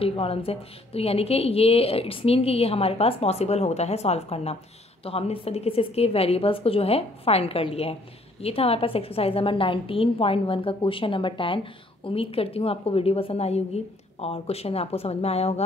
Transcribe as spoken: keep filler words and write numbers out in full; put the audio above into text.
Columns है, तो यानी कि ये it's mean कि ये हमारे पास पॉसिबल होता है सॉल्व करना। तो हमने इस तरीके से इसके वेरिएबल्स को जो है फाइंड कर लिया है। ये था हमारे पास exercise number nineteen point one का question number ten. उम्मीद करती हूँ आपको वीडियो पसंद आई होगी और क्वेश्चन आपको समझ में आया होगा।